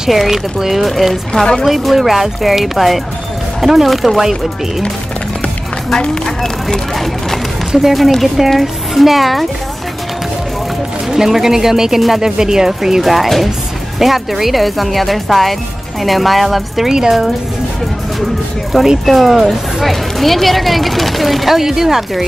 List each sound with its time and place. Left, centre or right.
0.1 s speech: centre
1.3 s speech: left
1.6 s speech: centre
6.2 s speech: centre
7.7 s speech: centre
11.1 s speech: centre
13.0 s speech: centre
18.7 s speech: centre